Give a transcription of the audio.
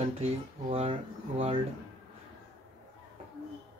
Country world.